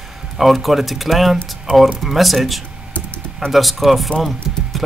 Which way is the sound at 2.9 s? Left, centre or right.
Left.